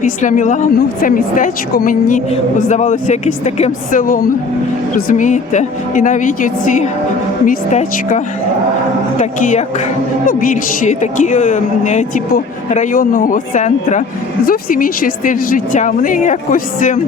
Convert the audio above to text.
Після Мілану це містечко мені здавалося якимось таким селом, розумієте? І навіть оці містечка, такі як, ну, більші, такі типу районного центра, зовсім інший стиль життя. Вони якось.